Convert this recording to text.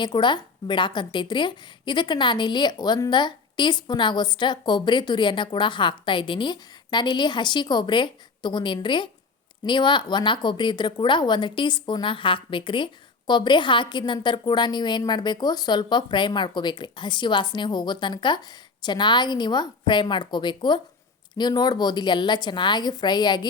ಕೂಡ ಬಿಡಾಕಂತೈತ್ರಿ. ಇದಕ್ಕೆ ನಾನಿಲ್ಲಿ 1 ಟೀ ಸ್ಪೂನ್ ಆಗುವಷ್ಟು ಕೊಬ್ಬರಿ ತುರಿಯನ್ನು ಕೂಡ ಹಾಕ್ತಾ ಇದ್ದೀನಿ. ನಾನಿಲ್ಲಿ ಹಸಿ ಕೊಬ್ಬರಿ ತೊಗೊಂಡೀನಿ ರೀ. ನೀವು ಒಣ ಕೊಬ್ಬರಿ ಇದ್ರೆ ಕೂಡ 1 ಟೀ ಸ್ಪೂನ ಹಾಕ್ಬೇಕ್ರಿ. ಕೊಬ್ಬರಿ ಹಾಕಿದ ನಂತರ ಕೂಡ ನೀವೇನು ಮಾಡಬೇಕು, ಸ್ವಲ್ಪ ಫ್ರೈ ಮಾಡ್ಕೋಬೇಕ್ರಿ. ಹಸಿ ವಾಸನೆ ಹೋಗೋ ತನಕ ಚೆನ್ನಾಗಿ ನೀವು ಫ್ರೈ ಮಾಡ್ಕೋಬೇಕು. ನೀವು ನೋಡ್ಬೋದು, ಇಲ್ಲಿ ಎಲ್ಲ ಚೆನ್ನಾಗಿ ಫ್ರೈ ಆಗಿ.